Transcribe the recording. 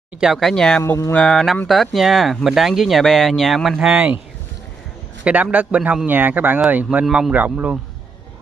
Chào cả nhà, mùng 5 Tết nha. Mình đang dưới nhà bè, nhà ông anh hai. Cái đám đất bên hông nhà các bạn ơi, mênh mông rộng luôn.